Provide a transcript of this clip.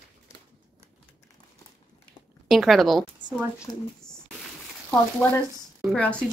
Incredible. Selections. Cos lettuce.